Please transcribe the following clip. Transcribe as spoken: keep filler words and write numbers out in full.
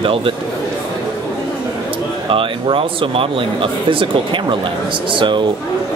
Velvet. Uh, and we're also modeling a physical camera lens. So.